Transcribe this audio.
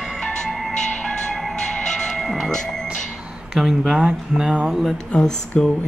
Alright, coming back now, let us go